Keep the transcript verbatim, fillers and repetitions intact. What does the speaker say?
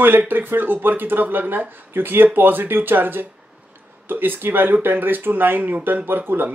Electric field ऊपर की तरफ लगना है? क्योंकि ये पॉजिटिव चार्ज है, तो इसकी value ten raise to nine newton per coulomb.